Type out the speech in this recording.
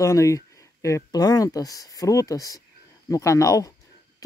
Aí plantas, frutas no canal.